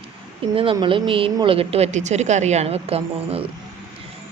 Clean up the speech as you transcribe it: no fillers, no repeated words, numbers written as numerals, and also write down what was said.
ഇന്ന് നമ്മൾ മീൻ മുളകിട്ട് വറ്റിച്ചൊരു കറിയാണ് വെക്കാൻ പോകുന്നത്.